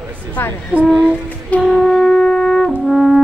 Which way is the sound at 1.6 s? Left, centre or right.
Centre.